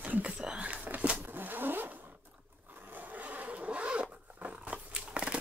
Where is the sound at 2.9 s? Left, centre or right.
Right.